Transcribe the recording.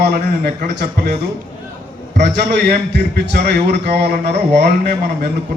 నేను ఎక్కడ చెప్పలేదు. ప్రజలు ఏం తీర్పిచ్చారో, ఎవరు కావాలన్నారో వాళ్ళనే మనం ఎన్నుకున్నాం.